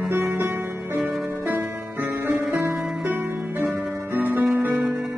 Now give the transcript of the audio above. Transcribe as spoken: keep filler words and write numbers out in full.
(no speech)